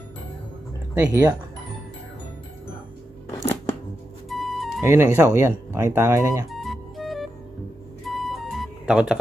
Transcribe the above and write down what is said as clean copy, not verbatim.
Ay, hiya. Ayun ang isa, oh, yan. Pakitangay na niya. Takot sa